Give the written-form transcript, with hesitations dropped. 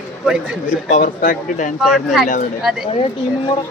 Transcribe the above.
ഒരു power packed dance ആയിരുന്നു എല്ലാവരുടെയും. അതെ.